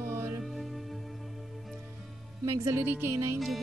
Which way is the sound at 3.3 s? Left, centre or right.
Centre.